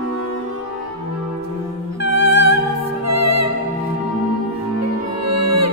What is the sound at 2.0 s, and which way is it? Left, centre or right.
Music, right.